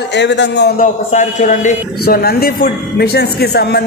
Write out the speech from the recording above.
ఏ విధంగా ఉందో ఒకసారి చూడండి. So Nandi food machines కి సంబంధించి.